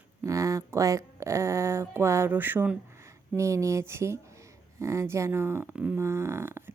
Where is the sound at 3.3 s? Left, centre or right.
Right.